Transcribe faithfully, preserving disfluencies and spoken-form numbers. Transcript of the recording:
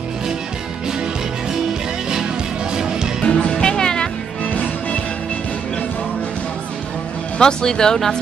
Hey, Hannah. Mostly, though, not